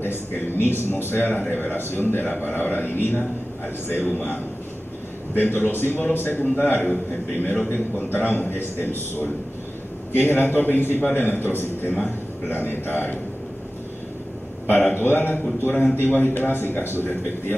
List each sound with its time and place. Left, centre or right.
0.0 s a man's voice: left
6.4 s a man's voice: left
6.7 s a man's voice: left
11.9 s a man's voice: left
12.5 s a man's voice: left
14.7 s a man's voice: left